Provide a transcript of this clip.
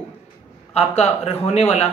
आपका होने वाला।